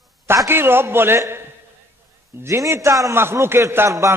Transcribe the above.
তাকেই রব বলে যিনি তার মাখলুকের, তার।